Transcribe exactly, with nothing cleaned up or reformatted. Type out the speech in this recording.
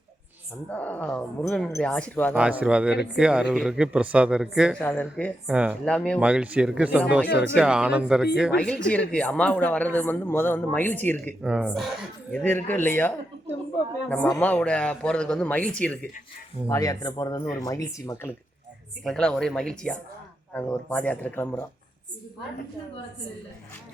வந்தால் முருகனுடைய ஆசீர்வாதம். ஆசீர்வாதம் இருக்குது, அருள் இருக்குது, பிரசாதம் இருக்குது, பிரசாதம் இருக்குது, ஆ. எல்லாமே. மகிழ்ச்சி இருக்குது, சந்தோஷம் இருக்குது, ஆனந்தம் இருக்குது. மகிழ்ச்சி இருக்குது. அம்மாவோட வர்றது வந்து முத வந்து மகிழ்ச்சி இருக்குது. ஆ. எது இருக்கோ இல்லையோ, நம்ம அம்மாவோட போகிறதுக்கு வந்து மகிழ்ச்சி இருக்குது. பாத யாத்திரை போகிறது வந்து ஒரு மகிழ்ச்சி மக்களுக்கு. எங்களுக்கெல்லாம் ஒரே மகிழ்ச்சியாக நாங்கள் ஒரு பாத யாத்திரை கிளம்புறோம்.